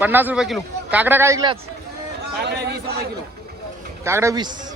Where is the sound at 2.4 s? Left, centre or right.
Right.